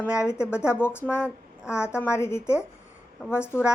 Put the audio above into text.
તમે આવી રીતે બધા બોક્સમાં આ તમારી રીતે વસ્તુ.